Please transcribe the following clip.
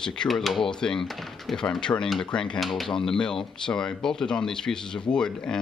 Secure the whole thing if I'm turning the crank handles on the mill. So I bolted on these pieces of wood.